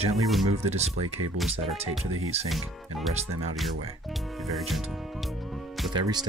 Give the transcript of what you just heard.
Gently remove the display cables that are taped to the heatsink and rest them out of your way. Be very gentle. With every step